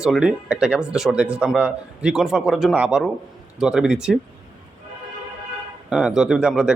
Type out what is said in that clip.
Already একটা capacitor short দেখতেছি। তো আমরা রিকনফার্ম করার জন্য আবারও দোয়াতের দিচ্ছি। হ্যাঁ, দোয়াতের আমরা।